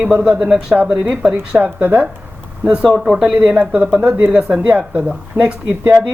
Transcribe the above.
ಬರೋದು, ಅದನ್ನ ಕ್ಷ ಬರೀರಿ, ಪರೀಕ್ಷಾ ಆಗ್ತದ. ಸೊ ಟೋಟಲ್ ಇದು ಏನಾಗ್ತದಪ್ಪ ಅಂದ್ರೆ ದೀರ್ಘ ಸಂಧಿ ಆಗ್ತದ. ನೆಕ್ಸ್ಟ್ ಇತ್ಯಾದಿ.